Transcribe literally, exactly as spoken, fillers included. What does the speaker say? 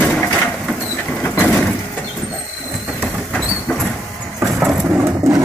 (no speech)